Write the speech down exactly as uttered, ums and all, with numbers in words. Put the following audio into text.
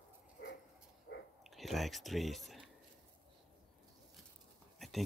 He likes trees. I think.